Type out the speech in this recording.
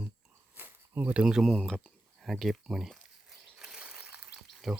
บ่ถึงชั่วโมงครับ หาเก็บมื้อนี้ เดี๋ยว